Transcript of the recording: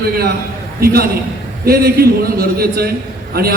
वेगळ्या ठिकाणी, ते देखील होणं गरजेचं आहे. आणि.